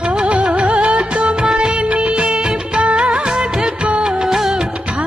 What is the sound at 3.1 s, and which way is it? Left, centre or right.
Music of bollywood, right.